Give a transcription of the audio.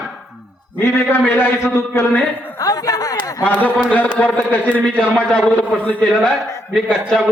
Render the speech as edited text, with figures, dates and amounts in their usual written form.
मी बी का मेल्या आईचं दूध केलं नाही? माझं पण घर कोर्ट कचेरी. मी जन्माच्या अगोदर प्रश्न केलेला आहे. मी कच्च्या.